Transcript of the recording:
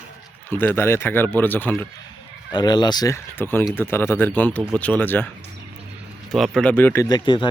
দাঁড়িয়ে থাকার পরে যখন রেল আসে তখন কিন্তু তারা তাদের গন্তব্য চলে যায়। তো আপনারা ভিডিওটি দেখতেই থাকেন।